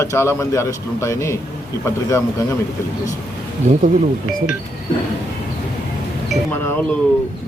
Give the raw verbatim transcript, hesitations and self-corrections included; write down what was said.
చాలా మంది అరెస్టులు ఉంటాయని ఈ పత్రికా ముఖంగా మీకు తెలియజేస్తాం. ఎంత విలువ ఉంటుంది సార్? మన వాళ్ళు.